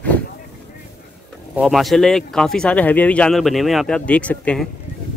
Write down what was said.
और माशाल्लाह ये काफ़ी सारे हैवी हैवी जानवर बने हुए हैं यहाँ पे, आप देख सकते हैं।